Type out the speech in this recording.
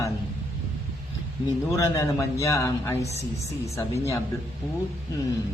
Minura na naman niya ang ICC. Sabi niya, Putin.